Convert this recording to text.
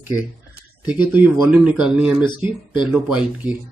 के, ठीक है। तो ये वॉल्यूम निकालनी है हमें इसकी पैरेललोपाइड की।